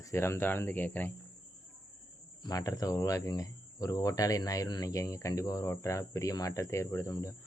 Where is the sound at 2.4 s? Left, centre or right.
Left.